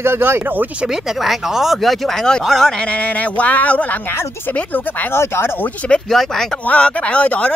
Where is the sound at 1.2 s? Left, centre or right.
Centre.